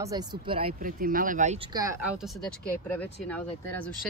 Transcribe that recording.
Naozaj super aj pre tie malé vajíčka, autosedačky aj pre väčšie, naozaj teraz už.